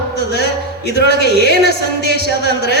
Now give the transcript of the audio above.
ಹೋಗ್ತದ. ಇದ್ರೊಳಗೆ ಏನ ಸಂದೇಶ ಅದ ಅಂದ್ರೆ.